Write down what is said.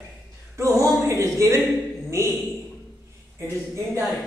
To whom it is given? Me. It is indirect.